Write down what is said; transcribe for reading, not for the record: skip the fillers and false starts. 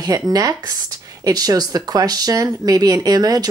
Hit next. It shows the question, maybe an image.